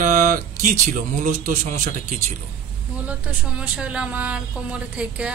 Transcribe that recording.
কি ছিল মূলত সমস্যাটা কি ছিল? মূলত সমস্যা হলো আমার কোমরে থেকে।